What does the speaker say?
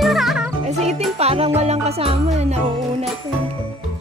Kasi itim parang walang kasama, nauuna to.